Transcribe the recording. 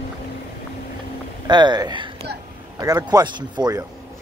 Hey, I got a question for you.